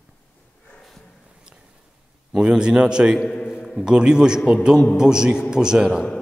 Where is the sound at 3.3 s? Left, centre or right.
Left.